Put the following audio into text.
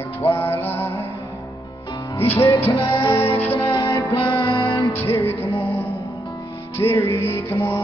Twilight. He said, tonight's the night, blind Terry, come on, Terry, come on.